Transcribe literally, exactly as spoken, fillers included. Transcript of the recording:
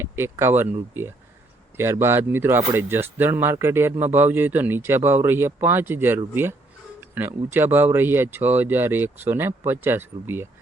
એકાવન રૂપિયા. ત્યારબાદ મિત્રો, આપણે જસદણ માર્કેટ યાર્ડમાં ભાવ જોઈએ તો નીચા ભાવ રહ્યા પાંચ હજાર રૂપિયા અને ઊંચા ભાવ રહ્યા છ હજાર એકસો ને પચાસ રૂપિયા.